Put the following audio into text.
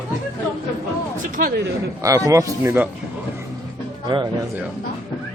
축하드려요. 아, 고맙습니다. 아, 안녕하세요.